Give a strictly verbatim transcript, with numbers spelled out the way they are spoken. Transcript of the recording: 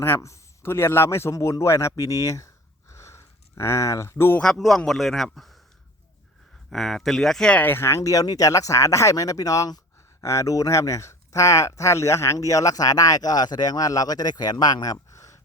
นะครับ ทุเรียนเราไม่สมบูรณ์ด้วยนะครับ ปีนี้ อ่า ดูครับร่วงหมดเลยนะครับ อ่า แต่เหลือแค่ไอ้หางเดียวนี่จะรักษาได้ไหมนะพี่น้อง อ่าดูนะครับเนี่ย ถ้าถ้าเหลือหางเดียวรักษาได้ก็แสดงว่าเราก็จะได้แขวนบ้างนะครับ